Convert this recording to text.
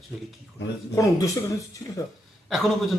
Actually কী করেছে। কোনো উদ্দেশ্য কোনো ছিল স্যার? এখনো পর্যন্ত।